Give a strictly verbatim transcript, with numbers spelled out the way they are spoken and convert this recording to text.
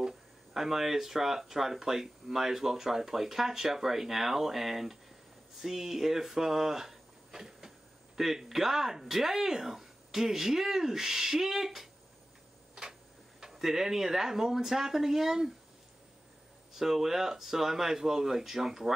I might as try, try to play, might as well try to play catch up right now and see if, uh, did goddamn, did you shit? Did any of that moments happen again? So without, so I might as well like jump right.